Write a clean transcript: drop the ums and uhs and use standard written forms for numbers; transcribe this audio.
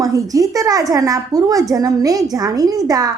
મહીજીત રાજાના પૂર્વજન્મને જાણી લીધા.